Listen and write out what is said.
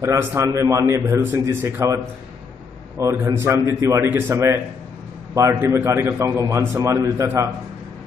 राजस्थान में माननीय भैरू सिंह जी शेखावत और घनश्याम जी तिवारी के समय पार्टी में कार्यकर्ताओं को मान सम्मान मिलता था।